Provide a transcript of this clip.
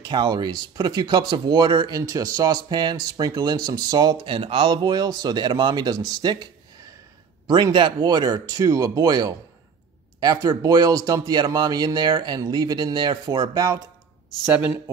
Calories. Put a few cups of water into a saucepan, sprinkle in some salt and olive oil so the edamame doesn't stick. Bring that water to a boil. After it boils, dump the edamame in there and leave it in there for about 7